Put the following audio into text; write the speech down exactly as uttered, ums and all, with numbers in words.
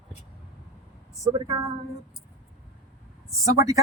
สวัสดีครับ สวัสดีครับ.